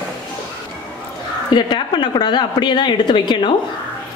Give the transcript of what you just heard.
இதை டேப் பண்ணக்கூடாது, அப்படியே தான் எடுத்து வைக்கணும்.